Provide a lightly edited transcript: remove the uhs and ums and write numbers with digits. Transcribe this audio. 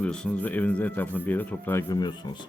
Alıyorsunuz ve evinizin etrafında bir yere toprağa gömüyorsunuz.